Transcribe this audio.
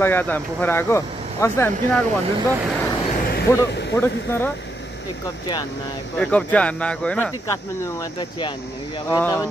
लागि आज हामी पोखरा आएको। अस्ति हामी किन आएको भन्छु नि त, फोटो खिच्न र एक कप चिया हान्न आएको। एक कप चिया हान्न आएको होइन। कति काठमाडौँमा त चिया हान्ने, अब यता।